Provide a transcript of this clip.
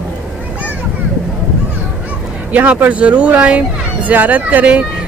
यहाँ पर ज़रूर आएँ, ज़ियारत करें।